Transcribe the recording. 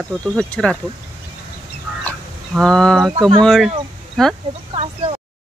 तो स्वच्छ राहतो. हा कमळ. हा.